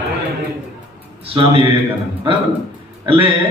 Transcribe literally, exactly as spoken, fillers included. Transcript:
સ્વામી વિવેકાનંદ, બરાબર? એટલે.